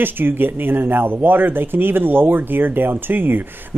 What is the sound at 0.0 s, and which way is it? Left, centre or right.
Speech, right.